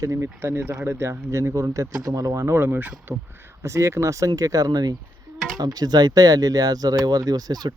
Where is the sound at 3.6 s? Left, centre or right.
Right.